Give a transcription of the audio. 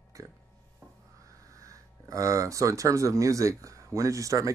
Okay. So in terms of music, when did you start making